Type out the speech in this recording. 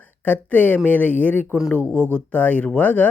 ಕತ್ತೆಯ ಮೇಲೆ ಏರಿಕೊಂಡು ಹೋಗುತ್ತಾ ಇರುವಾಗ.